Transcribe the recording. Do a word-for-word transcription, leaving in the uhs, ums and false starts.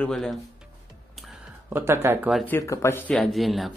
Вот такая квартирка, почти отдельная.